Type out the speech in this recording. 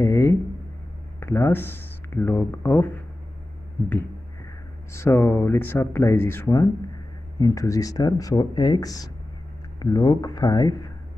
A plus log of b. So let's apply this one into this term. So x log 5.